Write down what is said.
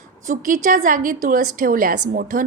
चुकीच्या जागी तुळस ठेवल्यास मोठं.